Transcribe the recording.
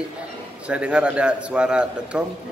Saya dengar ada suara.com.